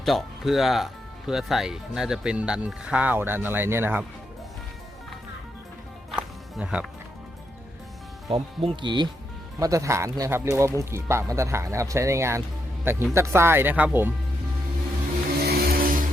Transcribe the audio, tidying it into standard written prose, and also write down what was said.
เจาะเพื่อใส่น่าจะเป็นดันข้าวดันอะไรเนี่ยนะครับ พร้อมบุ้งกี มาตรฐานนะครับ เรียกว่าบุ้งกีปากมาตรฐานนะครับ ใช้ในงานตักหินตักทรายนะครับผม